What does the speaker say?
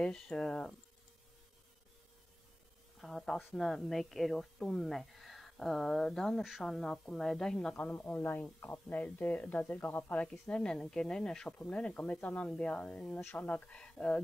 11-րդ տունն է։ Դա նշանակում է, դա հիմնականում օնլայն կապներ, դա ձեր գաղափարակիցներն են, ընկերներն են, շփումներն են, կմեծանան նշանակ։